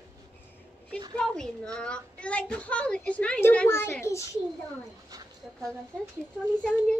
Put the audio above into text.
She's probably not. Like the hall, it's 99%. Then why is she not? Because I said she's 27 years.